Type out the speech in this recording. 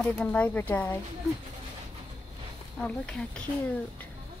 Not even Labor Day. Oh, look how cute.